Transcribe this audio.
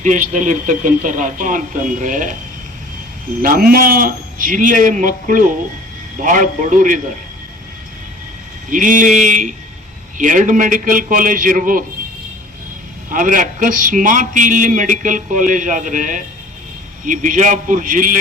ದೇಶದಲ್ಲಿರ್ತಕ್ಕಂಥ ರಾಜ್ಯ ಅಂತಂದ್ರೆ ನಮ್ಮ ಜಿಲ್ಲೆಯ ಮಕ್ಕಳು ಬಹಳ ಬಡವರಿದ್ದಾರೆ. ಇಲ್ಲಿ ಎರಡು ಮೆಡಿಕಲ್ ಕಾಲೇಜ್ ಇರ್ಬೋದು, ಆದರೆ ಅಕಸ್ಮಾತ್ ಇಲ್ಲಿ ಮೆಡಿಕಲ್ ಕಾಲೇಜ್ ಆದರೆ ಈ ಬಿಜಾಪುರ ಜಿಲ್ಲೆ.